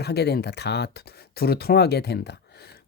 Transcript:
하게 된다. 다 두루 통하게 된다.